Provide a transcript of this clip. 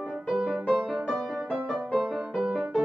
(no speech)